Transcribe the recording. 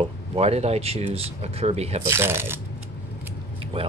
Why did I choose a Kirby HEPA bag? Well,